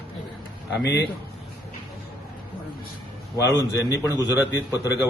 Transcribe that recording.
आम्ही वाळुंज यांनी पण गुजरातीत पत्रकं.